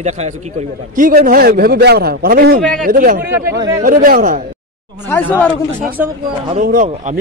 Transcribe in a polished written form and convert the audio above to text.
দেখাই আছো, কি কৰিব পাৰে? কি কৰিম নহয়, সেইবোৰ বেয়া কথা। কথাটো শুন, এইটো বেয়া কথা, এইটো বেয়া কথা। চাইছো বাৰু, কিন্তু কথাটো শুনক আমি।